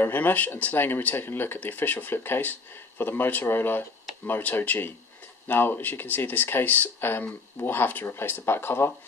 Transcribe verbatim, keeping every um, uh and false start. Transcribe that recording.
I'm Himesh, and today I'm going to be taking a look at the official flip case for the Motorola Moto G. Now, as you can see, this case um, will have to replace the back cover.